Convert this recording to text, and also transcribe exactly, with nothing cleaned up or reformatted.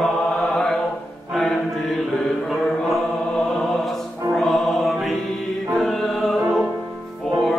And deliver us from evil. For